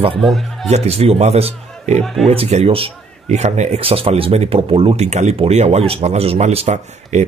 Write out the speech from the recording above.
Βαθμών για τις δύο ομάδες που έτσι κι αλλιώς είχαν εξασφαλισμένη προπολού την καλή πορεία. Ο Άγιος Αθανάσιος μάλιστα.